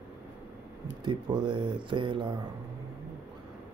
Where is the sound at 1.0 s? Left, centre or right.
Centre.